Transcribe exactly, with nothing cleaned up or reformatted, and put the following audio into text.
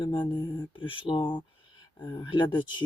До мене прийшло е, глядачів.